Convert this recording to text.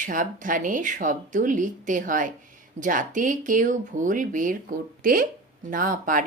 সাবধানে শব্দ লিখতে হয়, যাতে কেউ ভুল বের করতে না পারে।